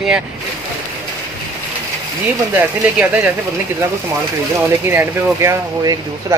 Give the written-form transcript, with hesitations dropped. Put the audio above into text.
ये बंदा ऐसे लेके आता है जैसे पता नहीं कितना कुछ सामान खरीद रहा हूँ, लेकिन एंड पे वो क्या, वो एक जूस।